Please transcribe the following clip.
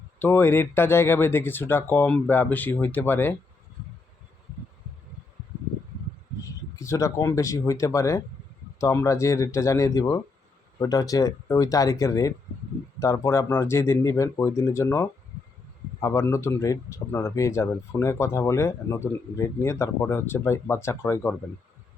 তো এই রেটটা জায়গা ভেদে কিছুটা কম বা বেশি হইতে পারে, কিছুটা কম বেশি হইতে পারে। তো আমরা যে রেটটা জানিয়ে দিব ওইটা হচ্ছে ওই তারিখের রেট। তারপরে আপনারা যেদিন নেবেন ওই দিনের জন্য আবার নতুন রেট আপনারা পেয়ে যাবেন। ফোনে কথা বলে নতুন রেট নিয়ে তারপরে হচ্ছে বাচ্চা ক্রয় করবেন।